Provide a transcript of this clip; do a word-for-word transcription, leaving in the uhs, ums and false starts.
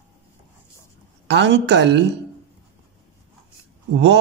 Uncle.